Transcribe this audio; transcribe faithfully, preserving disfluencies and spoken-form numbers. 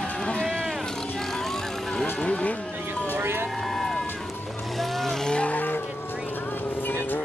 They get four yet?